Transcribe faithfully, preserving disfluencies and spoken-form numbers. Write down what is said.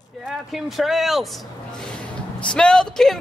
Yeah, chemtrails. Smell the